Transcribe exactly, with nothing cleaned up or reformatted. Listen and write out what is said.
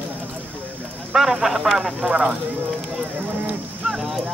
ضرب حبال الثيران.